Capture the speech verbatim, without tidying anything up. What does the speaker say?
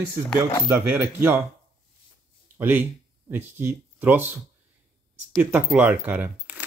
Esses belts da Vera aqui, ó. Olha aí. Olha aqui que troço espetacular, cara.